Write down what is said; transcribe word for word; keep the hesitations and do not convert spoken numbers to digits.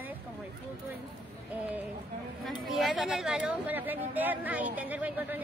Como el fútbol, eh, tirar bien el balón con la planta interna y tener buen control.